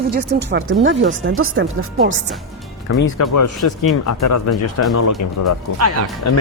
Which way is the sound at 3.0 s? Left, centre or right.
Left.